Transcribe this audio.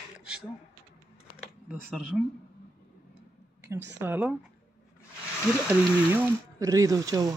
شفتوا هذا السرجم كاين في الصاله ديال الالومنيوم، ال rideau تا هو.